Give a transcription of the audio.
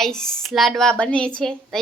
Guys, લાડવા બને છે.